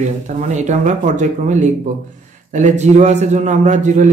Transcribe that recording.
তার মানে এটা আমরা পর্যায়ক্রমে লিখব। তাহলে 0 আছে জন্য আমরা 0।